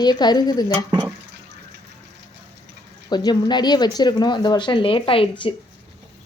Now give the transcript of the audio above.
கருகுதுங்க. கொஞ்சம் முன்னாடியே வச்சுருக்கணும். இந்த வருஷம் லேட் ஆயிடுச்சு.